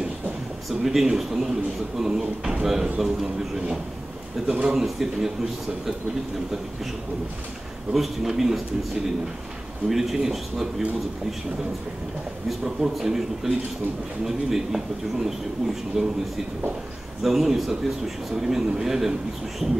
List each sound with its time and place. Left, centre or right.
0.7 s a man's voice: centre
4.5 s a man's voice: centre
7.9 s a man's voice: centre
9.8 s speech: centre
12.4 s a man's voice: centre
17.2 s a man's voice: centre